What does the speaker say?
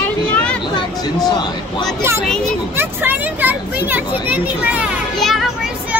Legs inside while the train is moving. The train is going to bring us to Disneyland. Yeah, we're so.